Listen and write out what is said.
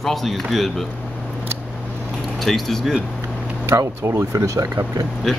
Frosting is good, but taste is good. I will totally finish that cupcake. Yeah.